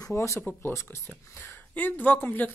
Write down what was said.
Шліфувався по плоскості. І два комплекти.